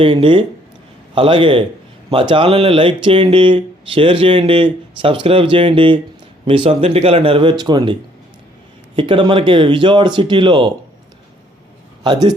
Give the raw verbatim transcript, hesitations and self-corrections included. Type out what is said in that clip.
చేయండి. అలాగే మా ఛానల్ని లైక్ చేయండి, షేర్ చేయండి, సబ్స్క్రైబ్ చేయండి. మీ సొంత ఇంటి కల నెరవేర్చుకోండి. ఇక్కడ మనకి విజయవాడ సిటీలో అద్దె.